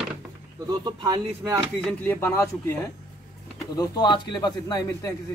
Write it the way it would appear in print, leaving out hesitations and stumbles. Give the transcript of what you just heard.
तो दोस्तों फाइनली इसमें ऑक्सीजन के लिए बना चुके हैं। तो दोस्तों आज के लिए बस इतना ही, मिलते हैं किसी।